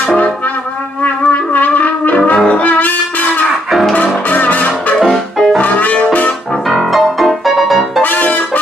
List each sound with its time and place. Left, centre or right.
1.0 s brass instrument: left
2.3 s brass instrument: left
2.6 s brass instrument: left
3.9 s music: left
5.0 s music: centre
5.6 s music: left
6.7 s music: centre
8.0 s brass instrument: left